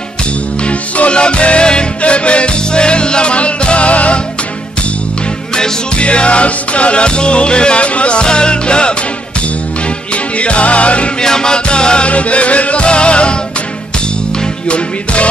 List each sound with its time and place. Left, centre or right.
0.7 s music: left
5.9 s music: left
10.1 s music: left
11.1 s music: centre